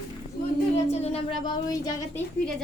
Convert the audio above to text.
বন্ধুরা চলুন আমরা আবার ওই জায়গাতেই ফিরে।